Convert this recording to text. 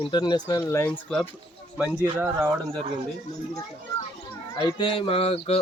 International Lions club Manjira రావడం జరిగింది. అయితే మా.